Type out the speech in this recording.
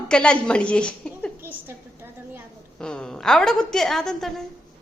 കൊടുക്കല്ല അഞ്ചുമണിക്ക്. എനിക്ക് ഇഷ്ടപ്പെട്ടു, അതാണ് ഞാൻ കൊടുത്തത്. അവിടെ കുത്തിയ അതെന്താണ്?